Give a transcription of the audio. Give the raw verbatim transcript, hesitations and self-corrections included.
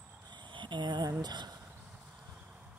And